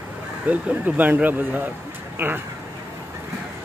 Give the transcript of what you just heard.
Welcome to Bandra Bazaar.